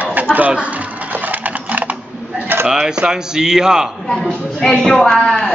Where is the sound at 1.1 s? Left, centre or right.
Right.